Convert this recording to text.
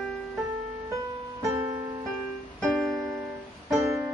(no speech)